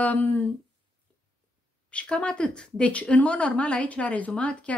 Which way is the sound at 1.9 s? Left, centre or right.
Left.